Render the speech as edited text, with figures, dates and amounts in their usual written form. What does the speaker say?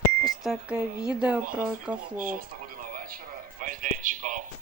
Ось таке відео про EcoFlow. 6 година вечора, весь день чекав.